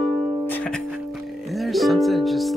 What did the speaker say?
Isn't there something just